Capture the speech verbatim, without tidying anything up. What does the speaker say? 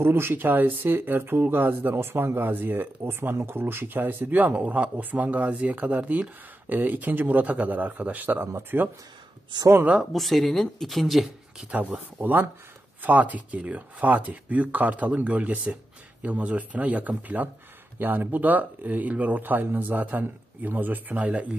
Kuruluş hikayesi Ertuğrul Gazi'den Osman Gazi'ye, Osmanlı'nın kuruluş hikayesi diyor ama Orhan, Osman Gazi'ye kadar değil, e, ikinci Murat'a kadar arkadaşlar anlatıyor. Sonra bu serinin ikinci kitabı olan Fatih geliyor. Fatih, Büyük Kartal'ın Gölgesi. Yılmaz Öztuna yakın plan. Yani bu da e, İlber Ortaylı'nın zaten Yılmaz Öztuna'yla